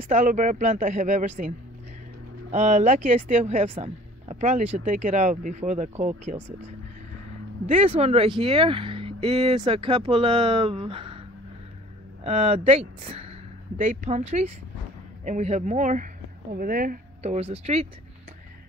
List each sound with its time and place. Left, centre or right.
0.1 s speech: right
2.5 s speech: right
7.6 s speech: right